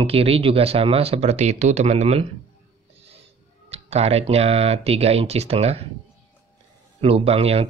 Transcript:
Kiri juga sama seperti itu teman-teman. Karetnya 3 inci setengah. Lubang yang